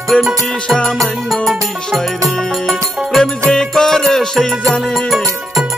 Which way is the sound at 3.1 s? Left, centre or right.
Centre.